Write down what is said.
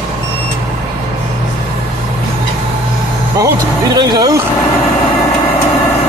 Maar goed, iedereen zijn heug.